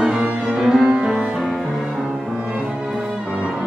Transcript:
(no speech)